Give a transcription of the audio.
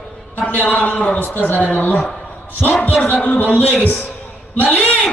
আপনি আমার আম্মার অবস্থা জানেন আল্লাহ, সব দরজাগুলো বন্ধ হয়ে গেছে মালিক।